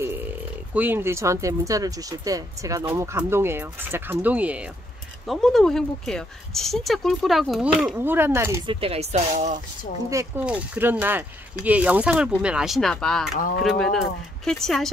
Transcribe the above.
고객님들이 저한테 문자를 주실 때 제가 너무 감동해요. 진짜 감동이에요. 너무너무 행복해요. 진짜 꿀꿀하고 우울한 날이 있을 때가 있어요. 그쵸. 근데 꼭 그런 날 이게 영상을 보면 아시나 봐. 그러면은 캐치하셔.